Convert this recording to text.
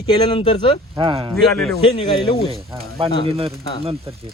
केल्यानंतरच निघालेले हे निघालेले ऊस. हा, बांधणी नंतरचे.